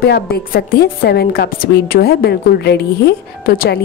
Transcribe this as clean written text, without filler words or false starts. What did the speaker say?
पे आप देख सकते हैं 7 कप स्वीट जो है बिल्कुल रेडी है। तो चलिए।